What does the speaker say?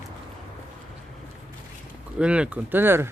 Kolejny kontener.